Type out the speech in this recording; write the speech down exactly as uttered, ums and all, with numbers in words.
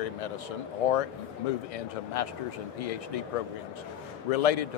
Medicine or move into master's and P H D programs related to